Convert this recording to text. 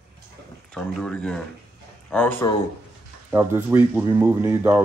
Time to do it again. Also, after this week, we'll be moving these dogs.